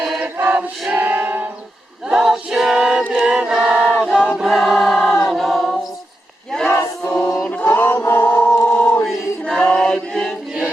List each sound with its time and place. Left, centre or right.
0.2 s choir: right
2.0 s a sound: centre
3.2 s choir: centre
5.3 s a capella: centre
6.7 s choir: left
7.3 s chant: centre
7.5 s chant: left
9.4 s chant: centre